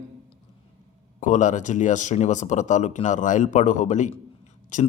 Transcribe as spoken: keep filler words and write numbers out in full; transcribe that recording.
ಕೋಲಾರ ಜಿಲ್ಲೆಯ ಶ್ರೀನಿವಾಸಪುರ ತಾಲೂಕಿನ ರಾಯಲ್ಪಾಡು ಹೋಬಳಿ.